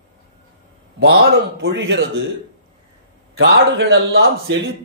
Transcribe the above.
வானம் பொழிகிறது, காடுகளெல்லாம் செழி.